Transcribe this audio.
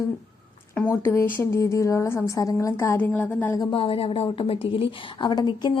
Motivation രീതിയിലുള്ള സംസാരങ്ങളും കാര്യങ്ങളൊക്കെ നൽകുമ്പോൾ അവരവിടെ ഓട്ടോമാറ്റിക്കലി അവിടെ നിൽക്കുന്ന.